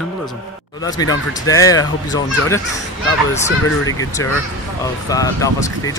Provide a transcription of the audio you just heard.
Symbolism. So that's me done for today. I hope you all enjoyed it. That was a really, really good tour of Belfast Cathedral.